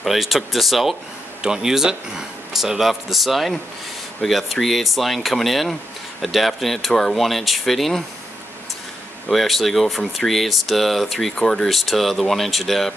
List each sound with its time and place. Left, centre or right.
0.0 s speech: centre
9.3 s speech: centre